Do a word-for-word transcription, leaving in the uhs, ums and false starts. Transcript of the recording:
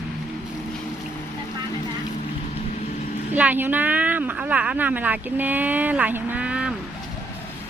หลาหิวน้ำเอาหลาเอาน้ำให้หลากินแน่หลาหิวน้ำ